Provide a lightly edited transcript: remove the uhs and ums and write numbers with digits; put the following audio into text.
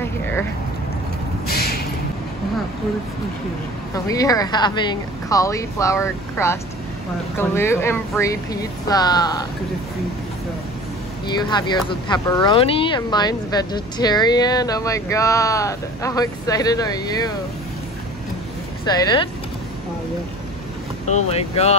Here. We are having cauliflower crust gluten-free pizza. Gluten-free pizza. You have yours with pepperoni and mine's vegetarian. Oh my god. How excited are you? Excited? Oh, yeah. Oh my god.